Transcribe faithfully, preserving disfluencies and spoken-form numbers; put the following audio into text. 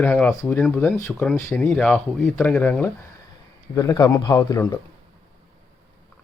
ഗ്രഹങ്ങളാണ് സൂര്യൻ, ബുധൻ, ശുക്രൻ, ശനി, രാഹു. ഈ ഇത്തരം ഗ്രഹങ്ങൾ ഇവരുടെ കർമ്മഭാവത്തിലുണ്ട്.